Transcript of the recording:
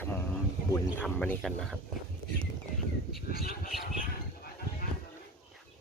ทำบุญทำอันนี้กันนะครับ